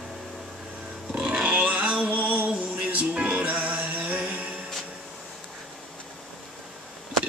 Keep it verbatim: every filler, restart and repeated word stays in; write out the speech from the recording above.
All I want is what I have.